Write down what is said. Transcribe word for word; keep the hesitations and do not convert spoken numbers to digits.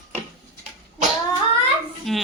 દસ.